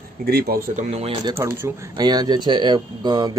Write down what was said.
Grip આવશે. તમને હું અહીંયા દેખાડું છું. અહીંયા જે છે એ.